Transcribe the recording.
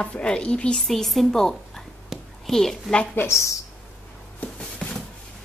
A EPC symbol here like this.